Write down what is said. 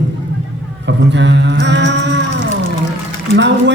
ขอบคุณครับ เราอวย